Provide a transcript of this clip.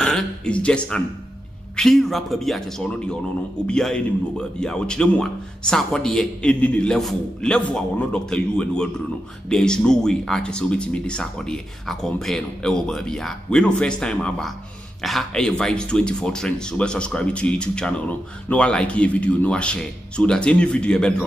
Is just an Twi rapper bi a kyɛ sɛ ɔno deɛ, ɔno no obiara anim no baabi a ɔkyerɛ mu a Sarkodie ɛnni ne level a ɔno Dr. UN waduru no, there is no way a kyɛ sɛ wobɛtumi de Sarkodie acompare no ɛwɔ baabi a. Wei no first time aba ɛha ɛyɛ Vibes 24 Trends. Wobɛ subscribe to your YouTube channel no na wa like yɛ video na wa share so that any video ɛbɛdrop.